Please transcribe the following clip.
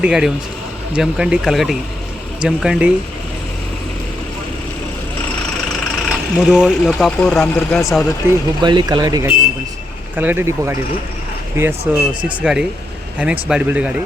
ಗಾಡಿ ಒಂದು ಜಮಖಂಡಿ ಕಲಘಟಗಿ, ಜಮಖಂಡಿ, ಮುಧೋಳ್, ಲೋಕಾಪುರ್, ರಾಮದುರ್ಗ, ಸವದತ್ತಿ, ಹುಬ್ಬಳ್ಳಿ, ಕಲಘಟಗಿ ಗಾಡಿ ಫ್ರೆಂಡ್ಸ್. ಕಲಘಟಗಿ ಡಿಪೋ ಗಾಡಿ ಇದು. BS 6 ಗಾಡಿ, MX body build ಗಾಡಿ.